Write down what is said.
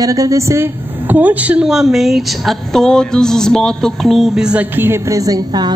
Quero agradecer continuamente a todos os motoclubes aqui representados.